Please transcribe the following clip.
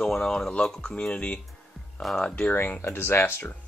Going on in the local community during a disaster.